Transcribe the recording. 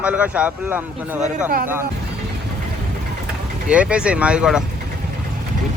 నార్మల్గా షాపుల్లో అమ్ముకునే వరకు అమ్ముతాం. ఏపేసాయి మావి కూడా.